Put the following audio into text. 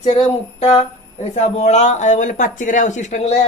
ചെറിയ മുട്ട, സബോള, അതേപോലെ പച്ചക്കറി അവശിഷ്ടങ്ങൾ.